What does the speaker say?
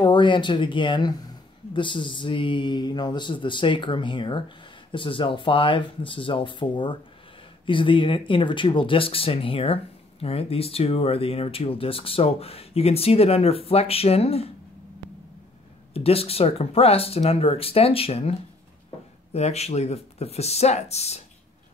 Oriented again. This is the, this is the sacrum here. This is L5, this is L4. These are the intervertebral discs in here. All right, these two are the intervertebral discs. So you can see that under flexion, the discs are compressed, and under extension, actually the facets